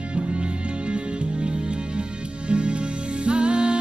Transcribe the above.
(no speech)